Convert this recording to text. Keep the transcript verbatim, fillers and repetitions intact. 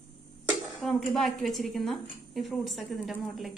അപ്പോൾ നമുക്ക് ബാക്കി വെച്ചിരിക്കുന്ന ഈ ഫ്രൂട്ട്സൊക്കെ ഇതിന്റെ മുകളിലേക്ക്.